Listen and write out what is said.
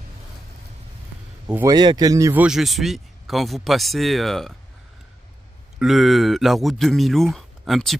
Vous voyez à quel niveau je suis quand vous passez la route de Milou, un petit